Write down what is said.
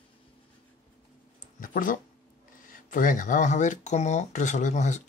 ¿De acuerdo? Pues venga, vamos a ver cómo resolvemos